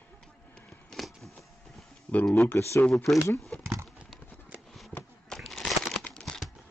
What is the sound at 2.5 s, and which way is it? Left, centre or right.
Speech, left.